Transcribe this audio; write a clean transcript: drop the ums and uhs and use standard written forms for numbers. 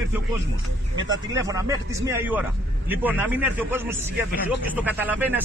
Έρθει ο κόσμος με τα τηλέφωνα μέχρι τις 1 η ώρα. Λοιπόν, να μην έρθει ο κόσμος στη συγκέντρωση. Όποιος το καταλαβαίνει.